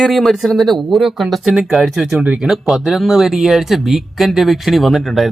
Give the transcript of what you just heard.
ചെറിയ മത്സരം തന്നെ ഓരോ കണ്ടസ്റ്റന്റും കാഴ്ചവെച്ചുകൊണ്ടിരിക്കുകയാണ്. 11 പേര് ഈ ആഴ്ച വീക്കെൻഡ് എവിക്ഷനിൽ വന്നിട്ടുണ്ടായിരുന്നു.